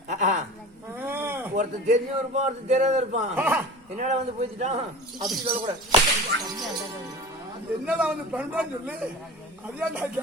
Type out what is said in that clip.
ஒருத்தன் தெரிஞ்சும் இருப்பான், ஒருத்தன் தெரியாத இருப்பான். என்னடா வந்து போயிட்டான் அப்படின்னு சொல்லக்கூடாது. என்னடா வந்து பண்றான்னு சொல்லு. அது ஏன்டா?